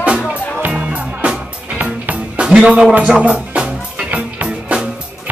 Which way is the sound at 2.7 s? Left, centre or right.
Right.